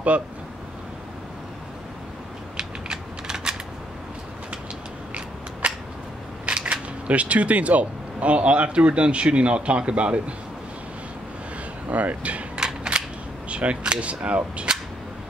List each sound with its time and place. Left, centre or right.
0.1 s speech: right
2.5 s mechanisms: centre
5.6 s a sound: right
6.4 s speech: right
11.9 s speech: right
12.5 s cap gun: right
13.5 s speech: right